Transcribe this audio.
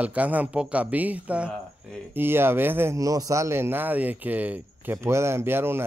Alcanzan pocas vistas y a veces no sale nadie que pueda enviar una.